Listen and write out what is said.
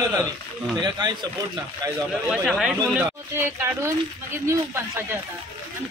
जाली, ताका कांय सपोर्ट ना, काय जावपाक. ते काडून मागीर न्यू बांदपाचें आतां. आनी.